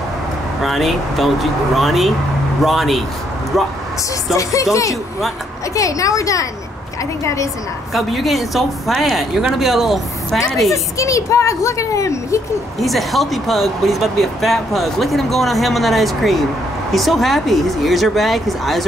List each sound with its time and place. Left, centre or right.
0.6 s speech: centre
4.3 s a woman's voice: left
5.8 s a woman's voice: left
7.9 s speech: centre
10.7 s a woman's voice: left
12.7 s speech: centre